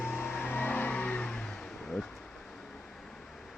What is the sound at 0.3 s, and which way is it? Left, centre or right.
Vehicle, left.